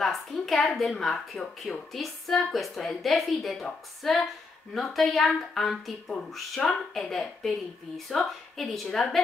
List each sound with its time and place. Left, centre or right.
0.0 s speech: centre